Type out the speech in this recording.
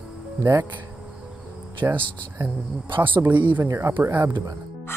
Neck, chest, and possibly even your upper abdomen.